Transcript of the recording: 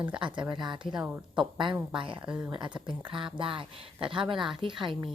มันก็อาจจะเวลาที่เราตบแป้งลงไปอ่ะมันอาจจะเป็นคราบได้ แต่ถ้าเวลาที่ใครมี